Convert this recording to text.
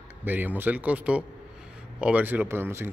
Veríamos el costo o ver si lo podemos incluir.